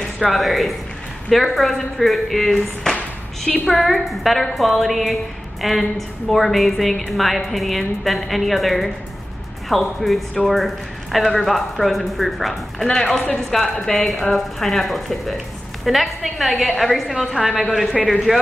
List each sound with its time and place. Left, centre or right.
0.3 s a woman's voice: centre
2.9 s music: centre
3.6 s a woman's voice: centre
18.3 s speech: centre